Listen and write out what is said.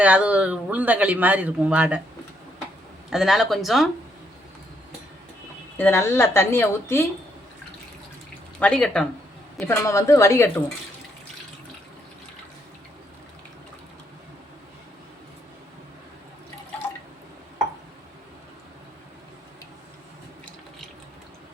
அது உளுந்தங்களி மாதிரி இருக்கும் வாடை. அதனால் கொஞ்சம் இதை நல்லா தண்ணியை ஊற்றி வடிகட்டணும். இப்போ நம்ம வந்து வடிகட்டுவோம்.